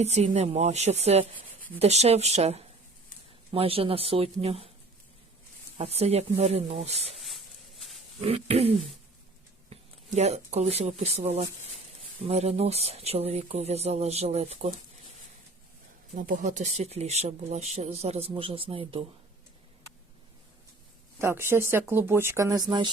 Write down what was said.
Й нема, що це дешевше майже на сотню. А це як меринос. Я колись виписувала меринос, чоловіку в'язала жилетку. Набагато світліша була, що зараз, може, знайду. Так, щось я клубочка не знайшла.